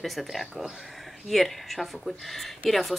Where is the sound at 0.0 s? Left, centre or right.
Centre.